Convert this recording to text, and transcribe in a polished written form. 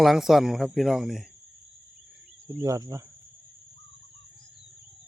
หลังซ่อนครับพี่น้องนี่ สุดยอดปะ